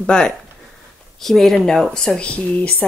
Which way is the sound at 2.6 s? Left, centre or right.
Left.